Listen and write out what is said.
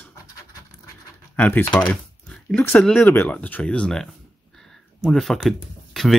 And a piece of putty. It looks a little bit like the tree, doesn't it? I wonder if I could convince